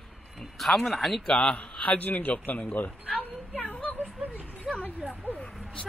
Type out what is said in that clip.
감은 아니까 해주는 게 없다는 걸. 아, 우리 안 가고 싶어서 주사 맞으라고.